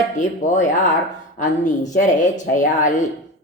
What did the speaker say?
പറ്റിപ്പോയാർ അന്നീശ്വരേച്ഛയാൽ.